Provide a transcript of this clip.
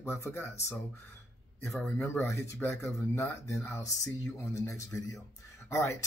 But I forgot. So if I remember, I'll hit you back up. If not, then I'll see you on the next video. All right.